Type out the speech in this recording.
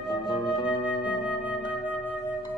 (no speech)